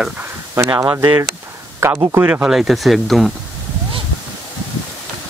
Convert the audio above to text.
মানে আমাদের কাবু কইরা ফেলাইতেছে একদম।